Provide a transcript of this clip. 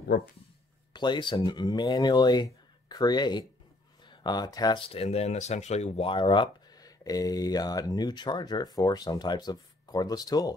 replace and manually create, test, and then essentially wire up a new charger for some types of cordless tool.